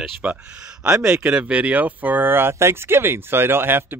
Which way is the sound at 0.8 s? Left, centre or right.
Right.